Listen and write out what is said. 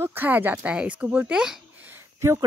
खाया जाता है, इसको बोलते हैं।